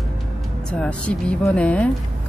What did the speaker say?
자, 12번에.